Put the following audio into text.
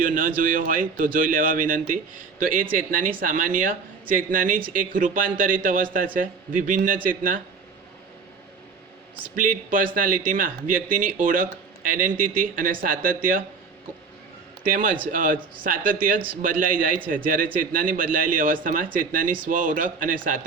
ન જોયો હોય તો જોઈ લેવા વિનંતી. તો એ ચેતનાની સામાન્ય ચેતનાની જ એક રૂપાંતરિત અવસ્થા છે. વિભિન્ન ચેતના, સ્પ્લિટ પર્સનાલિટીમાં વ્યક્તિની ઓળખ, આઈડેન્ટિટી અને સાતત્ય તેમજ સાતત્ય જ બદલાઈ જાય છે, જ્યારે ચેતનાની બદલાયેલી અવસ્થામાં ચેતનાની સ્વ ઓળખ અને સાતત્ય.